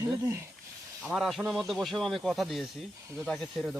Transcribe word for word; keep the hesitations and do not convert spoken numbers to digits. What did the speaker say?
আমার আসনের মধ্যে বসেও আমি কথা দিয়েছি যে তাকে ছেড়ে দেবো।